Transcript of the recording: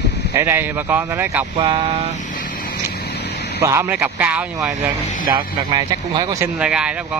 Ở đây thì bà con ta lấy cọc, bà hổm lấy cọc cao, nhưng mà đợt này chắc cũng phải có xin lại gai đó bà con.